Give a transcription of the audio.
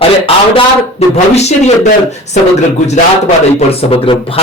અને આવનાર ભવિષ્યની અંદર સમગ્ર ગુજરાતમાં નહીં પણ સમગ્ર